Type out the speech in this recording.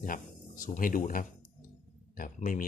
นะครับซูมให้ดูนะครับ ไม่มี